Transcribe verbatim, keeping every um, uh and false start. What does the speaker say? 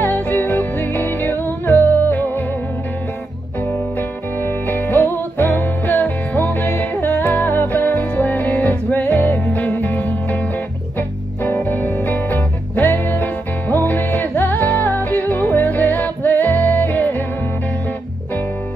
As you clean your nose. Oh, thunder only happens when it's raining. Players only love you when they're playing.